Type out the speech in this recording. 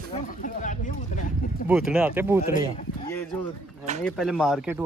भूतने आते, भूतने। ये जो है ना, ये पहले मार्केट।